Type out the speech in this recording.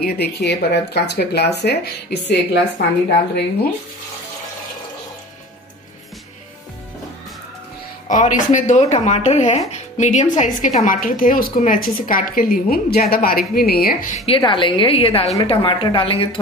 ये देखिए बड़ा कांच का ग्लास है, इससे एक ग्लास पानी डाल रही हूँ। और इसमें 2 टमाटर है, मीडियम साइज के टमाटर थे, उसको मैं अच्छे से काट के ली हूँ, ज़्यादा बारीक भी नहीं है। ये डालेंगे, ये दाल में टमाटर डालेंगे।